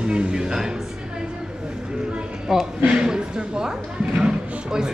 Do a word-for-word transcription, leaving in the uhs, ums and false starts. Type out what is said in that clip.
Few times. Oh. Oyster bar? Oyster.